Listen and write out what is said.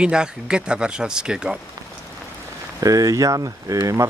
Ruinach getta warszawskiego. Jan.